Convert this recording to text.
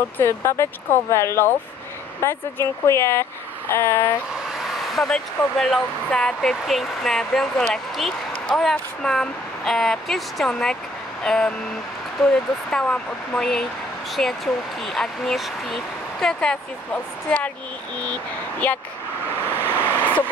Od Babeczkowe Love. Bardzo dziękuję Babeczkowe Love za te piękne bransoletki oraz mam pierścionek, który dostałam od mojej przyjaciółki Agnieszki, która teraz jest w Australii i jak sobie